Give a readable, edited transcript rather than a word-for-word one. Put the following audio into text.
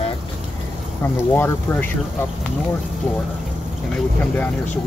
From the water pressure up North Florida, and they would come down here. So.